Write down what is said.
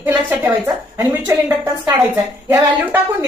हे लक्षात ठेवायचं आणि म्युच्युअल इंडक्टन्स काढायचा आहे. या व्हॅल्यू टाकून.